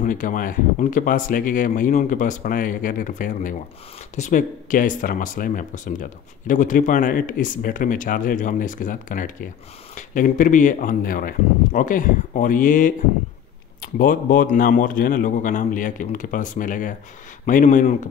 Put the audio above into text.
उन्होंने कमाया, उनके पास लेके गए, महीनों उनके पास पड़ा है, कह रहे रिपेयर नहीं हुआ। तो इसमें क्या इस तरह मसला है मैं आपको समझाता हूँ। देखो 3.8 इस बैटरी में चार्ज है जो हमने इसके साथ कनेक्ट किया, लेकिन फिर भी ये ऑन नहीं हो रहा है। ओके, और ये बहुत बहुत नाम और जो है ना लोगों का नाम लिया कि उनके पास में ले गया, महीनों महीनों उनके।